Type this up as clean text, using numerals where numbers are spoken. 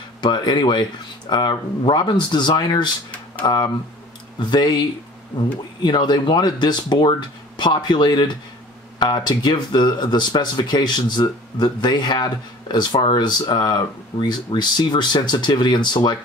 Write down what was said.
But anyway, Robin's designers, they wanted this board populated to give the specifications that they had as far as receiver sensitivity and selectivity.